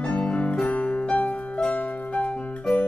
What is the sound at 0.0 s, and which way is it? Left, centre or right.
Music, left.